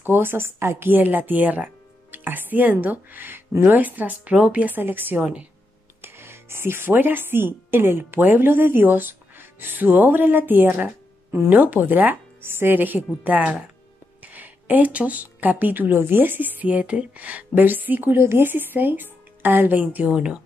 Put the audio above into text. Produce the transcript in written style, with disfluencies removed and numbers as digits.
Cosas aquí en la tierra, haciendo nuestras propias elecciones. Si fuera así en el pueblo de Dios, su obra en la tierra no podrá ser ejecutada. Hechos capítulo 17, versículo 16 al 21.